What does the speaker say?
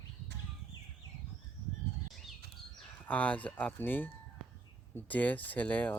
আজ আপনি যে ছেলে।